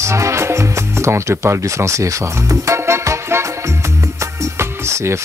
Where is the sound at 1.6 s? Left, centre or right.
Right.